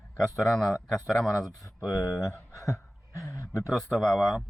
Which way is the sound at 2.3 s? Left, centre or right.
Left.